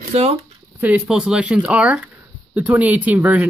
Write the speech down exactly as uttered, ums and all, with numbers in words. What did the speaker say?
So, today's poll selections are the twenty eighteen version.